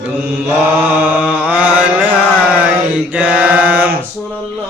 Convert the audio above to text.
الله عليك. রাসূলুল্লাহ।